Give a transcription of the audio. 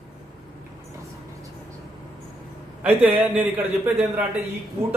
అయితే నేను ఇక్కడ చెప్పేది ఏంటంటే ఈ కూటమి.